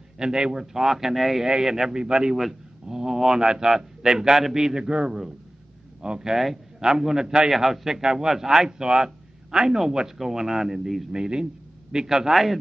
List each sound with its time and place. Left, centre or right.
0.2 s a man's voice: centre
6.3 s a man's voice: centre